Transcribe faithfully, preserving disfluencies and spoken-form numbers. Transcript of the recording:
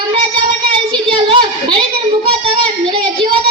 ಸಾಮ್ರಾಜ್ಯವನ್ನೇ ಅಳಿಸಿದ್ಯಲ್ಲೋ, ನಡಿ, ನಿನ್ನ ಮುಖ ತಗೋ, ನಿನಗೆ ಜೀವದ.